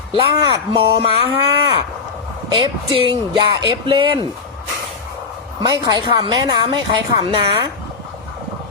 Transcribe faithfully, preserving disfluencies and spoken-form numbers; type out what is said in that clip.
รหัสมอม้าห้า F จริง อย่า F เล่น ไม่ขายขำแม่นะ ไม่ขายขำนะ